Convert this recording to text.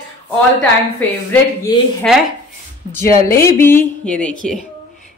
All time favourite ये है जलेबी, ये देखिए।